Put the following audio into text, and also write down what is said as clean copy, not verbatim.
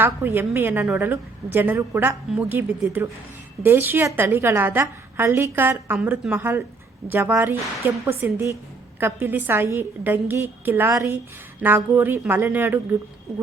ಸಾಕು ಎಮ್ಮೆಯನ್ನು ನೋಡಲು ಜನರು ಕೂಡ ಮುಗಿಬಿದ್ದಿದ್ರು. ದೇಶೀಯ ತಳಿಗಳಾದ ಹಳ್ಳಿಕಾರ್, ಅಮೃತ್ ಮಹಲ್, ಜವಾರಿ, ಕೆಂಪು ಸಿಂಧಿ, ಕಪಿಲಿಸಾಯಿ, ಡಂಗಿ, ಕಿಲಾರಿ, ನಾಗೋರಿ, ಮಲೆನಾಡು.